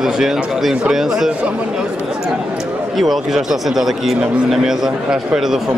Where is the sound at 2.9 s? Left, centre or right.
Centre.